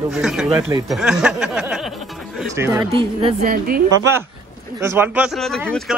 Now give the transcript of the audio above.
We'll do that later. Daddy, that's Daddy. Papa, there's one person with a huge crush.